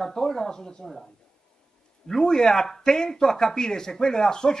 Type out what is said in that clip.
Cattolica o un'associazione laica. Lui è attento a capire se quello è associato.